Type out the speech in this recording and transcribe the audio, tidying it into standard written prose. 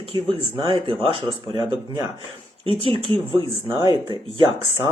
Тільки ви знаєте ваш розпорядок дня. І тільки ви знаєте, як саме.